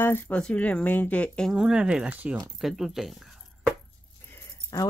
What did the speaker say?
Posiblemente en una relación que tú tengas.